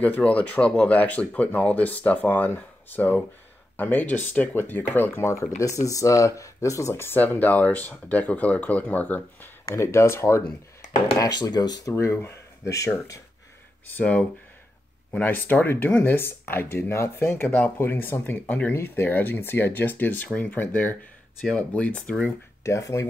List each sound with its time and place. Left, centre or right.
0.2 s speech: left
5.3 s speech: left
7.2 s speech: left
9.7 s speech: left
11.1 s speech: left
11.9 s speech: left
12.6 s speech: left
13.8 s speech: left
15.2 s speech: left
18.7 s speech: left
22.6 s speech: left